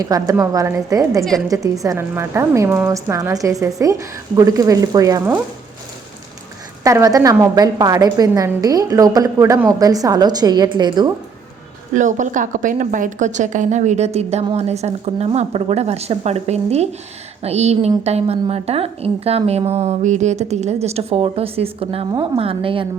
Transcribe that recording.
మీకు అర్థం అవ్వాలని అయితే దగ్గర నుంచి తీసానమాట. మేము స్నానాలు చేసేసి గుడికి వెళ్ళిపోయాము. తర్వాత నా మొబైల్ పాడైపోయిందండి. లోపల కూడా మొబైల్స్ అలో చేయట్లేదు. లోపల కాకపోయినా బయటకు వచ్చాకైనా వీడియో తీద్దాము అనేసి అనుకున్నాము. అప్పుడు కూడా వర్షం పడిపోయింది. ఈవినింగ్ టైం అనమాట. ఇంకా మేము వీడియో అయితే తీయలేదు, జస్ట్ ఫొటోస్ తీసుకున్నాము. మా అన్నయ్య.